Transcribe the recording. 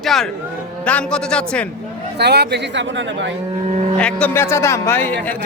এটার দাম কত যাচ্ছেন? চাওয়া বেশি চাবো না ভাই। একদম বেচা দাম ভাই।